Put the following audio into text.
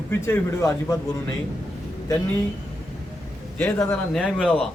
चुकीचे व्हिडिओ अजिबात बनवू नये. त्यांनी जयदादाला न्याय मिळावा.